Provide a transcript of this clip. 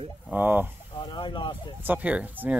Oh. Oh, no, I lost it. It's up here. It's near.